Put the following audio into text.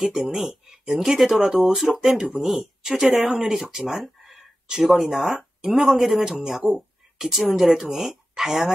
때문에 연계되더라도 수록된 부분이 출제될 확률이 적지만 줄거리나 인물관계 등을 정리하고 기출문제를 통해 다양한